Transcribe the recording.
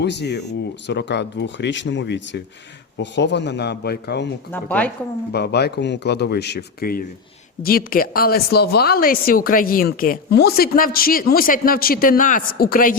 Грузії у 42-річному віці. Похована на Байковому На Байковому? Байковому кладовищі в Києві. Дітки, але слова Лесі Українки мусять навчити нас, українців.